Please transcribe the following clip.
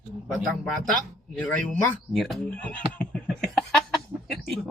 Batang bata, ni Rayuma.